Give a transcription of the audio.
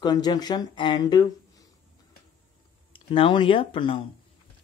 Conjunction and noun या pronoun.